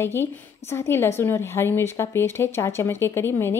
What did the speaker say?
साथ ही लहसुन और हरी मिर्च का पेस्ट है 4 चम्मच के करीब मैंने।